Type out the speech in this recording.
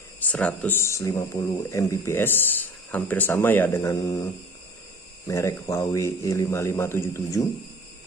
150 Mbps, hampir sama ya dengan merek Huawei E5577.